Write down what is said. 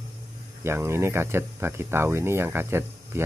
Yang ini kajet bagi tahu, ini yang kajet.